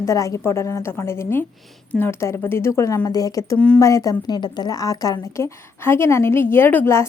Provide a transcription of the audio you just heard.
ರಾಗಿ ಪೌಡರನ್ನು ತೊಗೊಂಡಿದ್ದೀನಿ, ನೋಡ್ತಾ ಇರ್ಬೋದು. ಇದು ಕೂಡ ನಮ್ಮ ದೇಹಕ್ಕೆ ತುಂಬಾ ತಂಪು ನೀಡುತ್ತಲ್ಲ, ಆ ಕಾರಣಕ್ಕೆ. ಹಾಗೆ ನಾನಿಲ್ಲಿ 2 ಗ್ಲಾಸ್.